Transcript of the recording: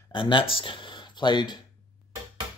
And that's played.